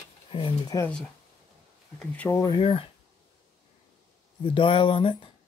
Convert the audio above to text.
And it has a controller here, the dial on it.